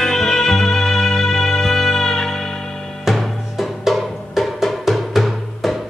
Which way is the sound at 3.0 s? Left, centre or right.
Centre.